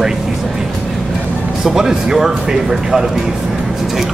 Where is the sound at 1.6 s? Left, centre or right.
Centre.